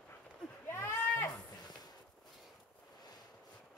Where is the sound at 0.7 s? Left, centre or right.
Left.